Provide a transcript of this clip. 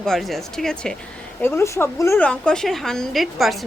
Gorgeous, ঠিক আছে? এগুলো সবগুলো রং কষের 100%।